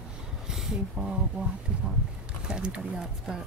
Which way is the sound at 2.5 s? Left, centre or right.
Centre.